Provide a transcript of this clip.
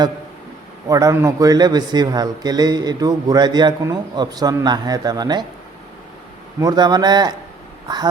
Order নকৰিলে বেছি ভাল। কেলেই এইটো ঘূৰাই দিয়া কোনো অপশ্যন নাহে। তাৰমানে মোৰ তাৰমানে।